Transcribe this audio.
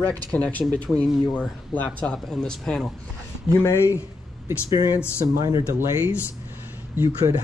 Direct connection between your laptop and this panel. You may experience some minor delays. You could